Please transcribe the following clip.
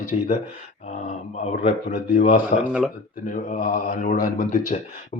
ചെയ്ത് അവരുടെ പുനരധിവാസത്തിന് നോടനുബന്ധിച്ച്.